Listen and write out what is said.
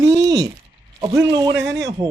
นี่เอาเพิ่งรู้นะฮะเนี่ยโอ้โห